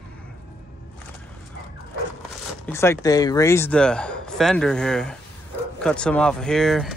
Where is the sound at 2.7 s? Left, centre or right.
Centre.